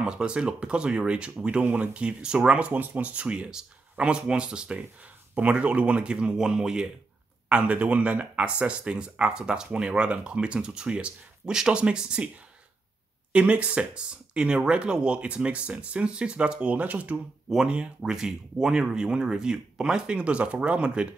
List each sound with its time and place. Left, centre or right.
0.0 s speech: centre
13.3 s speech: centre
17.5 s speech: centre